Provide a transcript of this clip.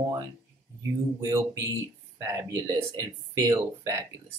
On, you will be fabulous and feel fabulous.